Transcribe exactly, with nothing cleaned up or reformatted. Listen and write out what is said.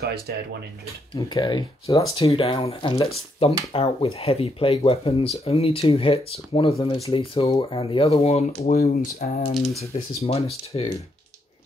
Guy's dead, one injured. Okay, so that's two down, and let's thump out with heavy plague weapons. Only two hits, one of them is lethal, and the other one wounds, and this is minus two.